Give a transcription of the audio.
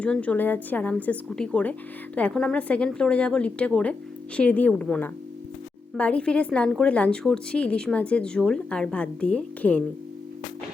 দুজন চলে যাচ্ছি আরামসে স্কুটি করে। তো এখন আমরা সেকেন্ড ফ্লোরে যাব লিফটে করে, সিঁড়ি দিয়ে উঠবো না। বাড়ি ফিরে স্নান করে লাঞ্চ করছি, ইলিশ মাছের ঝোল আর ভাত দিয়ে খেয়ে নিই।